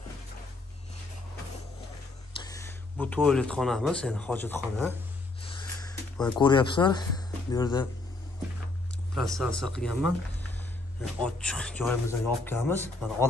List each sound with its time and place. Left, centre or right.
2.4 s speech: centre
5.4 s a sound: centre
6.4 s speech: centre
9.1 s speech: centre
11.1 s speech: centre